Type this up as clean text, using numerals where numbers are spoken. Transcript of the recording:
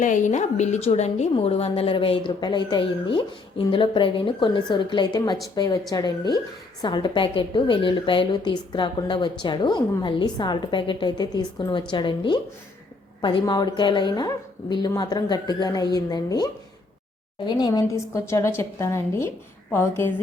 అయిన బిల్లు చూడండి, 325 రూపాయలు అయితే అయ్యింది. ఇందులో ప్రవీణ్ కొన్ని సరుకులు అయితే మర్చిపోయి వచ్చాడండి. సాల్ట్ ప్యాకెట్, వెల్లుల్లిపాయలు తీసుకురాకుండా వచ్చాడు. ఇంక మళ్ళీ సాల్ట్ ప్యాకెట్ అయితే తీసుకుని వచ్చాడండి. 10 మామిడికాయలు అయినా బిల్లు మాత్రం గట్టిగానే అయ్యిందండి. ప్రవీణ్ ఏమేమి తీసుకొచ్చాడో చెప్తానండి. పావు కేజీ.